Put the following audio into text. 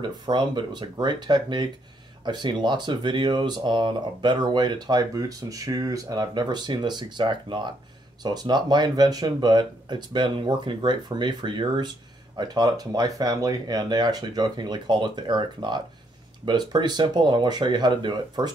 It from, but it was a great technique. I've seen lots of videos on a better way to tie boots and shoes, and I've never seen this exact knot. So it's not my invention, but it's been working great for me for years. I taught it to my family, and they actually jokingly called it the Eric knot. But it's pretty simple, and I want to show you how to do it. First